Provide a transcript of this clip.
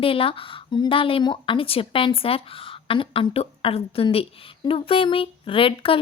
ఉండేలా ఉండాలేమో అని చెప్పాను సార్ అని అంటూ అడుగుతుంది. నువ్వేమి రెడ్ కలర్.